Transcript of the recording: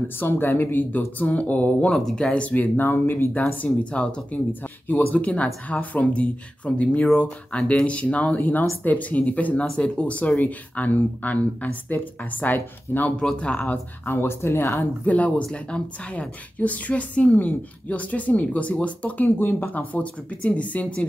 Some guy, maybe Dotun or one of the guys, were now maybe dancing with her or talking with her. He was looking at her from the mirror, and then he now stepped in. The person now said, "Oh, sorry," and stepped aside. He now brought her out and was telling her, and Bella was like, "I'm tired. You're stressing me. You're stressing me," because he was talking, going back and forth, repeating the same thing.